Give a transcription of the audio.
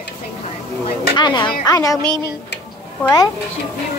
At the same time. Like, I know, Mimi. What?